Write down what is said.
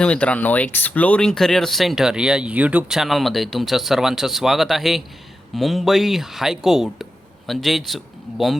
मित्रांनो, exploring career centre या YouTube चॅनलमध्ये तुमचं सर्वांचं स्वागत आहे. मुंबई हायकोर्ट म्हणजेच बॉम्बे.